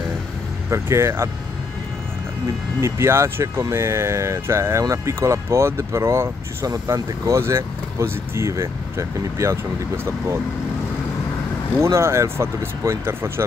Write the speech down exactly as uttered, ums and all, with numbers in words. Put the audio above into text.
Perché a, mi, mi piace come, cioè è una piccola pod, però ci sono tante cose positive, cioè, che mi piacciono di questa pod. Una è il fatto che si può interfacciare.